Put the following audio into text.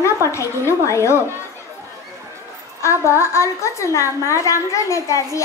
पठाइदिनु भयो। अब अर्को चुनावमा राम्रो नेताजी।